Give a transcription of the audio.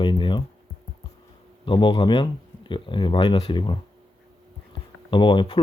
있네요. 넘어가면 마이너스 1이구나. 넘어가면.